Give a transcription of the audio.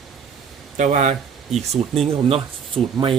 แต่ว่าอีกสูตรหนึ่งครับผมเนาะสูตรใหม่